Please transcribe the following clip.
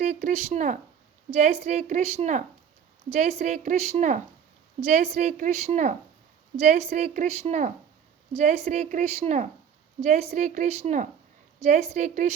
Shri Krishna Jai Shri Krishna Jai Shri Krishna Jai Shri Krishna Jai Shri Krishna Jai Shri Krishna Jai Shri Krishna Jai Shri Krishna.